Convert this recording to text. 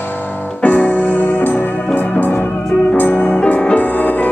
(no speech)